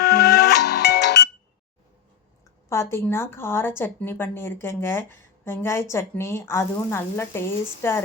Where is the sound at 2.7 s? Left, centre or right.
Centre.